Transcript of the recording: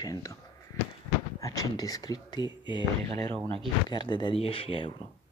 100. A 100 iscritti regalerò una gift card da 10 euro.